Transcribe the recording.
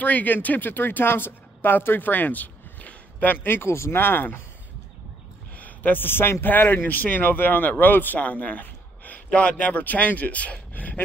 3 getting tempted 3 times by 3 friends. That equals 9. That's the same pattern you're seeing over there on that road sign there. God never changes. And